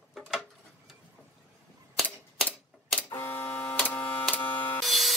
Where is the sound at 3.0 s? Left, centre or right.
Left.